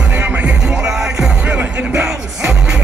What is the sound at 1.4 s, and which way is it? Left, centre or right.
Music, right.